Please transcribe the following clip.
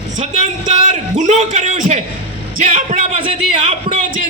સદંતર ગુનો કર્યો છે, જે આપણા પાસેથી આપણો જે